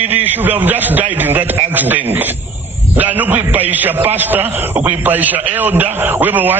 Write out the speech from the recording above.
Should have just died in that accident than ukwipaisha pastor, ukwipaisha elder, webo.